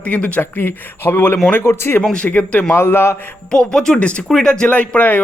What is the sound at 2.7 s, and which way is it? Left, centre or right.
Speech, left.